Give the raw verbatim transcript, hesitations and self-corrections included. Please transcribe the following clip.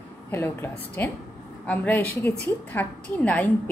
Hello class ten, আমরা এসে গেছি থার্টি নাইন।